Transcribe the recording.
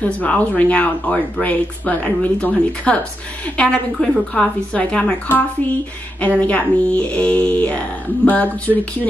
Because we're always running out or it breaks, but I really don't have any cups. And I've been craving for coffee, so I got my coffee, and then I got me a mug. It's really cute.